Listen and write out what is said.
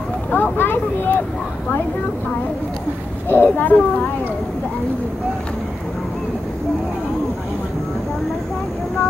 Oh, I see it. Why is there a fire? Is that a fire? It's the engine. Someone.